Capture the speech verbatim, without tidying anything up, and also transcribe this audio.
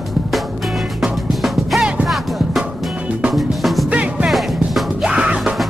Head knocker. Stick man. Yeah!